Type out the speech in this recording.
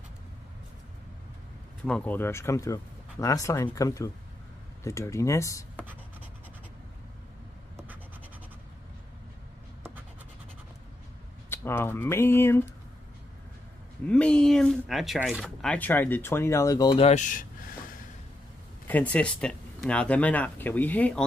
Come on, Gold Rush, come through. Last line, come through. The dirtiness. Oh, man. Man. I tried the $20 Gold Rush. Consistent. Now, the Manap, can we hit?